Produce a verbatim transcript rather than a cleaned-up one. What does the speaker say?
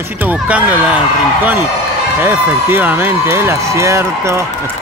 Buscando el rincón y efectivamente el acierto.